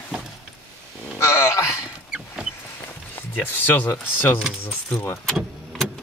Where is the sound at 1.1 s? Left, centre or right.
Left.